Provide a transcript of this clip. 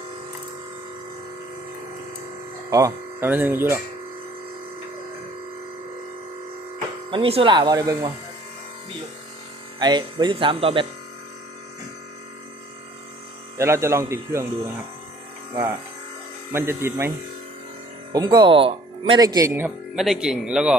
อ๋อตอนนั้นยังอยู่แล้ว มันมีโซล่าบ่ได้เบิ่งบ่ มีอยู่ ไอ้เบอร์13ต่อแบต เดี๋ยวเราจะลองติดเครื่องดูนะครับ ว่ามันจะติดไหม ผมก็ไม่ได้เก่งครับ ไม่ได้เก่งแล้วก็